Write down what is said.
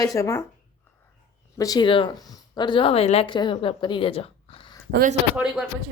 છે એમાં પછી કરજો ભાઈ, લાઈક, શેર, subscribe કરી દેજો. હવે થોડીક વાર પછી.